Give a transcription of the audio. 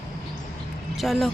চলো।